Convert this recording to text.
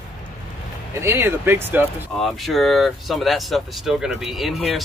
And any of the big stuff, I'm sure some of that stuff is still going to be in here.